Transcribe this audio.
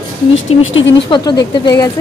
মিষ্টি মিষ্টি জিনিসপত্র দেখতে পেয়ে গেছে।